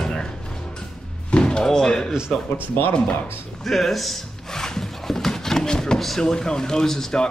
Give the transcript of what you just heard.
Oh, what's the bottom box? This came in from siliconehoses.